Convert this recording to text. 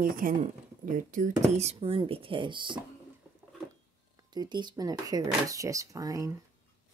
You can do 2 teaspoons because 2 teaspoons of sugar is just fine.